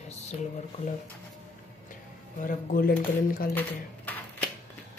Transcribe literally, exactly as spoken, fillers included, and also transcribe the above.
Silver colour, और अब golden colour निकाल लेते हैं।